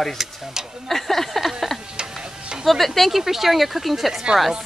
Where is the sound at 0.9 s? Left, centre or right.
Centre.